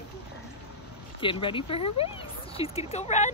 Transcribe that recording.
Getting ready for her race. She's going to go run.